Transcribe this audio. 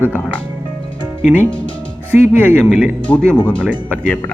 കാണാം. ഇനി CPIM-ലെ പുതിയ മുഖങ്ങളെ പരിചയപ്പെടാം.